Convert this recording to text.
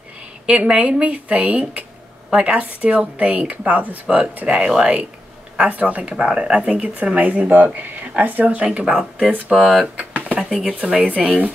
It made me think, like, I still think about this book today. Like, I still think about it. I think it's an amazing book. I still think about this book. I think it's amazing.